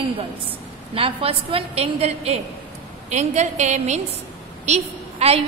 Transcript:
Angles. Now first one, angle A. Angle A means if I